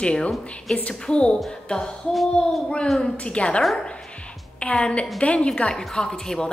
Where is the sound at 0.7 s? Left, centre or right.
Centre.